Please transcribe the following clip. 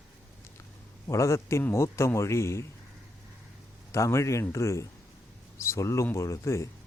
உலகத்தின் மூத்த மொழி தமிழ் என்று சொல்லும் பொழுது.